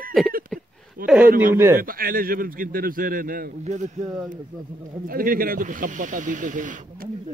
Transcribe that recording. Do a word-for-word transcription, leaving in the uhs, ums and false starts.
هاني ونا. على جبل مسكين دانا وسرانا. وجابك هذاك اللي كان عندك الخباطات ديال.